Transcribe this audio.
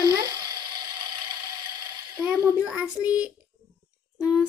Kayak mobil asli. Nah,